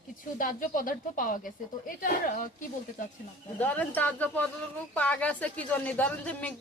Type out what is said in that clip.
কিছু দাহ্য পদার্থ পাওয়া গেছে, তো এটার কি বলতে চাচ্ছেন আপনারা? ধরেন দাহ্য পদার্থ পাওয়া গেছে কি জন্য, ধরেন যে।